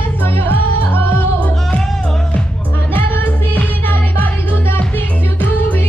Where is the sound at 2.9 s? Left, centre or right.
Left.